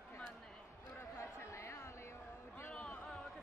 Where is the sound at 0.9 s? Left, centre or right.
Left.